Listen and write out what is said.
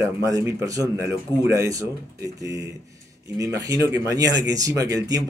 Más de 1000 personas, una locura eso. Y me imagino que mañana, que encima que el tiempo